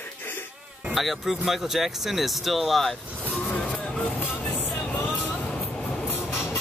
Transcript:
I got proof Michael Jackson is still alive.